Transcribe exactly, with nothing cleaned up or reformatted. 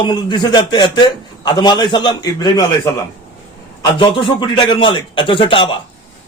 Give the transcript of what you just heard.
দিছে যে এতে এতে আদম আলাই সাল্লাম, ইব্রাহিম আলাই সাল্লাম। আর যতশো কোটি টাকার মালিক এত হচ্ছে টাবা।